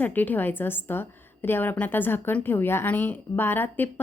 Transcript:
साठी ठेवायचं असतं. तर यावर आपण आता झाकण ठेवूया आणि 12 ते